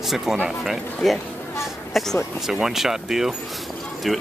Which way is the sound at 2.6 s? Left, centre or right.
Centre.